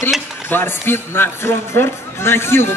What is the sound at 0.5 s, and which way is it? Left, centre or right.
A man's voice, left.